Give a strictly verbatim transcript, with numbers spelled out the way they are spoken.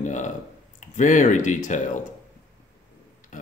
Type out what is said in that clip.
Uh, very detailed.